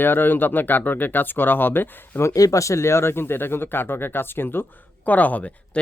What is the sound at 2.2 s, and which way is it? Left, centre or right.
Speech, left.